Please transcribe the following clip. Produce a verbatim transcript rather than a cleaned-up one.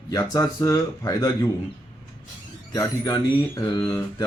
याचाच फायदा घेऊन त्या ठिकाणी अ, त्या.